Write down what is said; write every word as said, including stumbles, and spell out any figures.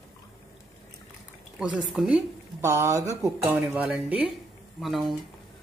పోసేసుకుని బాగా కుక్ అవనివ్వాలండి. మనం.